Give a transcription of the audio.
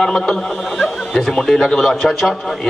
मतलब जैसे मुंडी हिला के बोलो अच्छा अच्छा।